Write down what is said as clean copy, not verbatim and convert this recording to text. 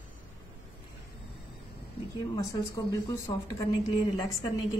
देखिए मसल्स को बिल्कुल सॉफ्ट करने के लिए, रिलैक्स करने के